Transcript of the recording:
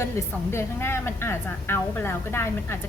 หรือ 2 เดือนข้างหน้ามันอาจจะเอาไปแล้วก็ได้ มันอาจจะ